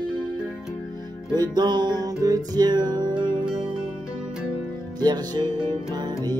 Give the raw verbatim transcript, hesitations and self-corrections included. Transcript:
Le don de Dieu, Vierge Marie.